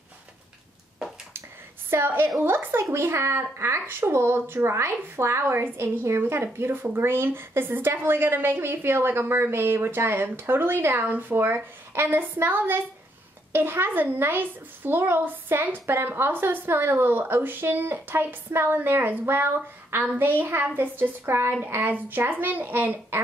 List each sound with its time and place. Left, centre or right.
1.9 s a child's voice: right